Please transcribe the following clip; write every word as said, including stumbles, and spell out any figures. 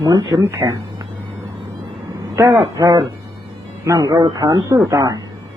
เหมือนเข็มแทง แต่ว่าเพลิน นั่งกรรมฐานสู้ตาย